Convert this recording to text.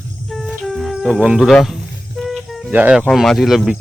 তো বন্ধুরা, যাই এখন মাছগুলো।